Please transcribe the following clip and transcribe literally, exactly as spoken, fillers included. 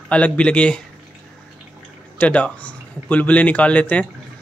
अलग भी लगे। टडा, बुलबुले निकाल लेते हैं।